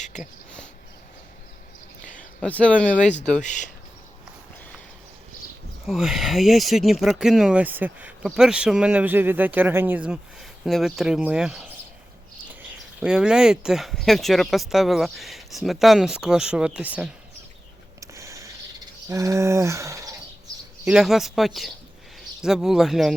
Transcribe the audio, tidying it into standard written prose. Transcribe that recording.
Оце вам і весь дощ. Ой, а я сьогодні прокинулася. По-перше, в мене вже, видать, організм не витримує. Уявляєте, я вчора поставила сметану сквашуватися. І лягла спати. Забула глянути.